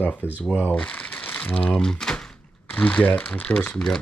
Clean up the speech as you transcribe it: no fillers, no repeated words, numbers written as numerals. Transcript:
Stuff as well. You get, of course, we got